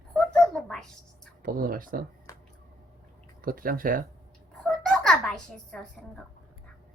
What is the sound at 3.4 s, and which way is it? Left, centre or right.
Speech, right.